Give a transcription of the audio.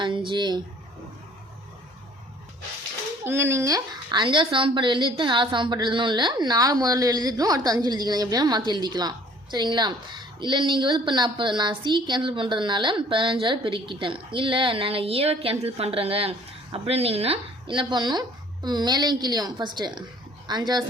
5. இங்கே நீங்கள் அஞ்சாவது சமன்பாடு எழுதிட்டு நாலு சமன்பாடு எழுதணும் இல்லை, நாலு முதல்ல எழுதிட்டோம், அடுத்து அஞ்சு எழுதிக்கலாம். எப்படின்னா மாற்றி எழுதிக்கலாம், சரிங்களா? இல்லை, நீங்கள் வந்து இப்போ நான் சி கேன்சல் பண்ணுறதுனால 15ஆல் பெருக்கிட்டேன். இல்லை, நாங்கள் ஏவை கேன்சல் பண்ணுறோங்க அப்படின்னீங்கன்னா என்ன பண்ணணும்? இப்போ மேலேயும் கீழேயும் ஃபஸ்ட்டு அஞ்சாவது.